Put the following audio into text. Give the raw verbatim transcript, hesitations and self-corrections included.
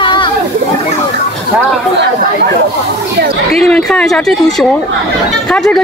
给你们看一下这头熊，它这个。